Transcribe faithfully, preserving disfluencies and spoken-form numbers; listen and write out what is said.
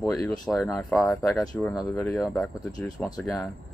Boy Eagle Slayer ninety-five back at you with another video, back with the juice once again.